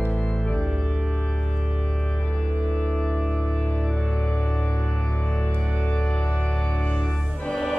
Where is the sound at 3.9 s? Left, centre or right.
Centre.